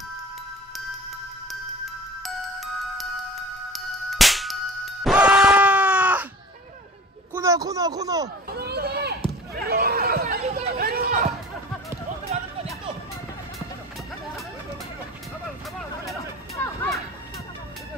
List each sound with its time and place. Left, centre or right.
2.2 s music: centre
5.0 s a sound: centre
7.3 s a sound: centre
8.5 s hubbub: right
9.7 s chatter: right
10.4 s chatter: right
10.7 s chatter: right
16.5 s music: centre